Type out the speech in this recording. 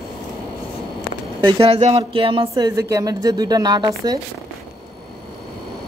এইখানে যে আমার ক্যাম আছে, এই যে ক্যামের যে দুইটা নাট আছে।